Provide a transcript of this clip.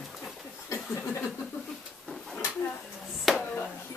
So.